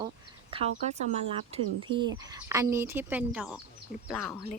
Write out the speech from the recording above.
เขาก็จะมารับถึงที่ อันนี้ที่เป็นดอกหรือเปล่า